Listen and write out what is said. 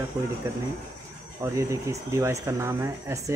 कोई दिक्कत नहीं। और ये देखिए इस डिवाइस का नाम है SA।